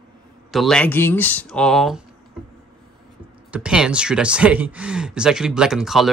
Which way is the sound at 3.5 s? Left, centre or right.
Centre.